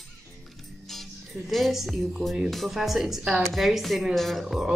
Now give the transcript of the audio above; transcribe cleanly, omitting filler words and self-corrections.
Through this, you go to your profile. So it's very similar or